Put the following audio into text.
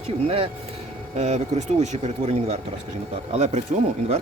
Не використовуючи перетворення інвертора, скажімо так. Але при цьому інвертор.